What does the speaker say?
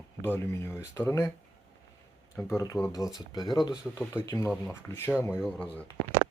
До алюмінієвої сторони. Температура 25 градусів, тобто кімнатна, включаємо його в розетку.